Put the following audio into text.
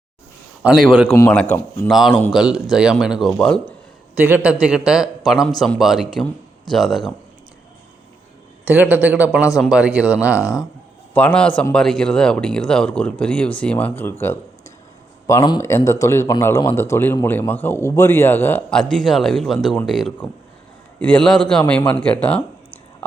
அனைவருக்கும் வணக்கம். நான் உங்கள் ஜெயம் வேணுகோபால். திகட்ட திகட்ட பணம் சம்பாதிக்கும் ஜாதகம். திகட்ட திகட்ட பணம் சம்பாதிக்கிறதுனா, பணம் சம்பாதிக்கிறது அப்படிங்கிறது அவருக்கு ஒரு பெரிய விஷயமாக இருக்காது. பணம் எந்த தொழில் பண்ணாலும் அந்த தொழில் மூலியமாக உபரியாக அதிக அளவில் வந்து கொண்டே இருக்கும். இது எல்லாருக்கும் அமையுமான்னு கேட்டால்,